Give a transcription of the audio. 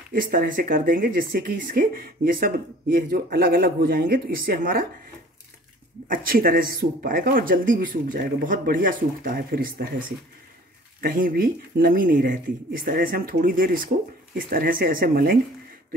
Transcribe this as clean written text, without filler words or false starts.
इस तरह से कर देंगे, जिससे कि इसके ये सब ये जो अलग अलग हो जाएंगे, तो इससे हमारा अच्छी तरह से सूख पाएगा और जल्दी भी सूख जाएगा। बहुत बढ़िया सूखता है फिर इस तरह से, कहीं भी नमी नहीं रहती। इस तरह से हम थोड़ी देर इसको इस तरह से ऐसे मलेंगे तो।